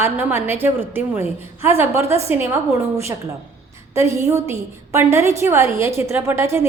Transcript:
हार न मानण्याच्या वृत्तीमुळे हा जबरदस्त सिनेमा पूर्ण होऊ शकला. तर ही होती पंढरीची वारी या चित्रपटाच्या.